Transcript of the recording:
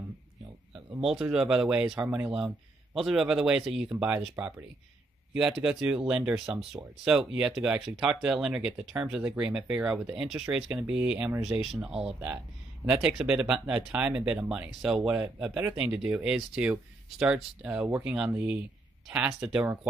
A multitude of other ways, hard money loan, multitude of other ways that you can buy this property. You have to go through lender of some sort. So you have to go actually talk to that lender, get the terms of the agreement, figure out what the interest rate's going to be, amortization, all of that. And that takes a bit of time and a bit of money. So what a better thing to do is to start working on the tasks that don't require